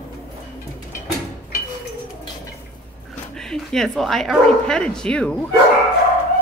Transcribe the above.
Yes, well, I already petted you.